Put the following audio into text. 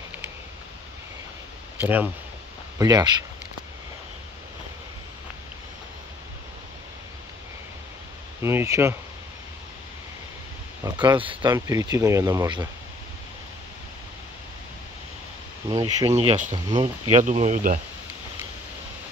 Прям пляж. Ну и чё? Оказывается, там перейти, наверное, можно. Но еще не ясно. Ну, я думаю, да.